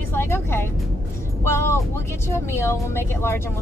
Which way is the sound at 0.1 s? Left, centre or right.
Centre.